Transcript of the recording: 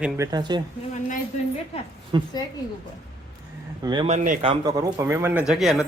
બેઠા છે. મહેમાન નાઈ ધોઈને બેઠા ચેકિંગ ઉપર. મહેમાનને કામ તો કરવું, પણ મહેમાનને જગ્યા નથી.